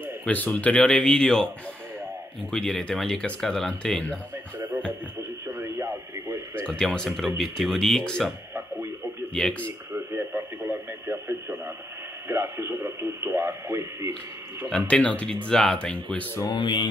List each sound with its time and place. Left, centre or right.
0.2 s speech: left
2.5 s speech: centre
5.6 s radio: right
6.7 s speech: centre
9.3 s speech: centre
9.9 s radio: right
14.7 s speech: centre
16.4 s speech: left